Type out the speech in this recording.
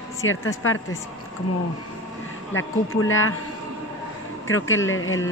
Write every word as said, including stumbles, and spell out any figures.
Ciertas partes, como la cúpula, creo que el, el